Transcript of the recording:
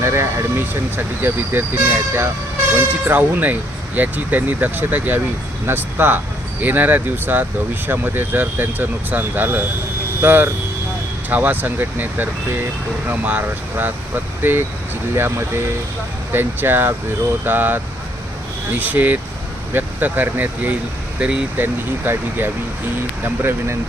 येणाऱ्या ॲडमिशनसाठी ज्या विद्यार्थिनी आहेत त्या वंचित राहू नये याची त्यांनी दक्षता घ्यावी. नसता येणाऱ्या दिवसात भविष्यामध्ये जर त्यांचं नुकसान झालं तर छावा संघटनेतर्फे पूर्ण महाराष्ट्रात प्रत्येक जिल्ह्यामध्ये त्यांच्या विरोधात निषेध व्यक्त करण्यात येईल. तरी त्यांनी ही काळजी घ्यावी ही नम्र विनंती.